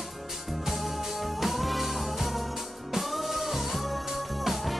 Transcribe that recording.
(no speech)